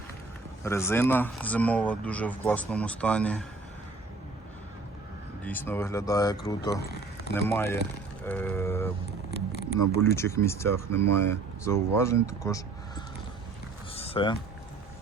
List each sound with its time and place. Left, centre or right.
0.6 s speech: centre
5.4 s speech: centre
9.3 s a sound: left
10.2 s speech: centre
10.9 s speech: right
11.2 s speech: centre
13.9 s a sound: centre